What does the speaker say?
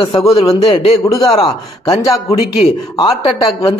சகோதரர் வந்து டே குடுகாரா கஞ்சா குடிக்கி heart attack வந்து.